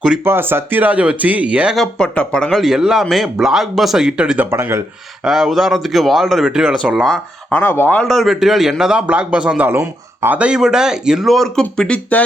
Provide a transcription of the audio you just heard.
குறிப்பாக சத்யராஜை வச்சு ஏகப்பட்ட படங்கள் எல்லாமே பிளாக் பஸ்ஸை ஹிட் அடித்த படங்கள். உதாரணத்துக்கு வால்டர் வெற்றிவேலை சொல்லலாம். ஆனால் வால்டர் வெற்றிவேல் என்னதான் பிளாக் பஸ் இருந்தாலும் அதை விட எல்லோருக்கும் பிடித்த